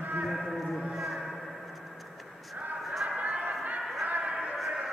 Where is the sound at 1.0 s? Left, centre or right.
Centre.